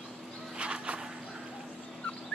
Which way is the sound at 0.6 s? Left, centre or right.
Right.